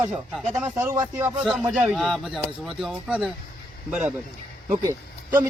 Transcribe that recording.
છો કે તમે શરૂઆતથી વાપરો તો મજા આવી જાય. હા, મજા આવે, શરૂઆતથી વાપરે ને. બરાબર, ઓકે. તો.